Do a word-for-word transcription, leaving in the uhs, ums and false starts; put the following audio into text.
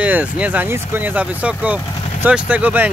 Jest, nie za nisko, nie za wysoko. Coś z tego będzie.